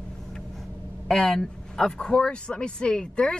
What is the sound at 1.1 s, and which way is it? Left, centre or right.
Speech, centre.